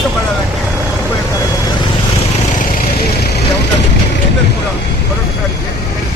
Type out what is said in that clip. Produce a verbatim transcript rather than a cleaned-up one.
పడాలంటే ఉపయోగకరంగా ఉంటుంది. తెలియజేస్తూ ఈ అవకాశం ఇచ్చిన మీ అందరికీ కూడా మరొకసారి.